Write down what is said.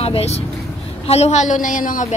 Mga besh. Halo-halo na yan mga besh.